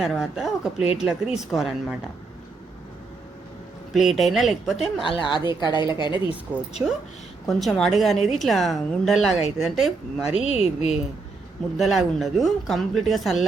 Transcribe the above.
తర్వాత ఒక ప్లేట్లోకి తీసుకోవాలన్నమాట. ప్లేట్ అయినా లేకపోతే అలా అదే కడాయిలకైనా తీసుకోవచ్చు. కొంచెం అడుగు అనేది ఇట్లా ఉండల్లాగా అవుతుంది, అంటే మరీ ముద్దలాగా ఉండదు, కంప్లీట్గా.